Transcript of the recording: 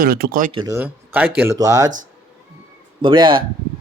तू काय केलं? काय केलं तू आज बबड्या?